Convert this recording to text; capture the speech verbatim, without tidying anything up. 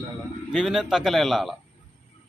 വിപിന് തക്കലയുള്ള ആളാണ്.